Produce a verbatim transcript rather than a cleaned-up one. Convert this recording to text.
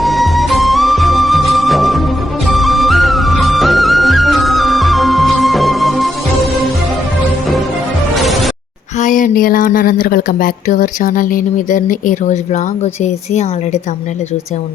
Hi అండి, ఎలా ఉన్నారు అందరు? Welcome back to our channel. నేను మీ ఇద్దరిని. ఈరోజు వ్లాగ్ వచ్చేసి ఆల్రెడీ తమ్ముళ్ళు చూసే.